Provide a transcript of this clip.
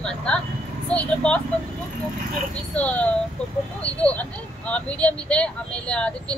ಅಂತ. ಸೊ ಇದ್ರ ಕಾಸ್ಟ್ ಬಂದ್ಬಿಟ್ಟು 250 ರುಪೀಸ್ ಕೊಟ್ಬಿಟ್ಟು, ಇದು ಅಂದ್ರೆ ಮೀಡಿಯಂ ಇದೆ, ಆಮೇಲೆ ಅದಕ್ಕಿಂತ.